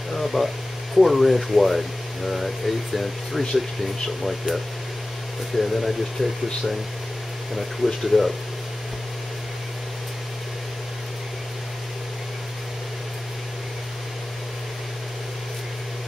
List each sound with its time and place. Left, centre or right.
0.1 s a sound: centre
0.9 s speech: centre
5.6 s speech: centre